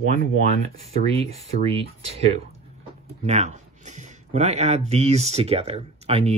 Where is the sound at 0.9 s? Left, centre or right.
Right.